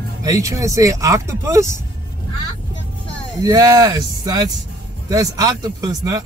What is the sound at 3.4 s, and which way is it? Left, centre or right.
Speech, centre.